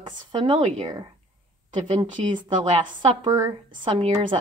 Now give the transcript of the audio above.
Looks familiar. Da Vinci's The Last Supper, some years.